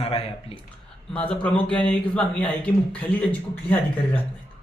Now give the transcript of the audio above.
आहे आपली? माझं प्रामुख्याने एकच मागणी आहे की मुख्यालयी त्यांची कुठलीही अधिकारी राहत नाहीत.